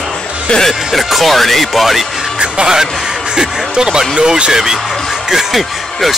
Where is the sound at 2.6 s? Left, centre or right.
Centre.